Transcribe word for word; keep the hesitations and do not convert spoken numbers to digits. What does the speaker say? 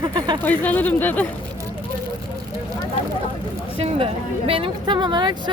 Hoşlanırım dedi. Şimdi benimki tam olarak.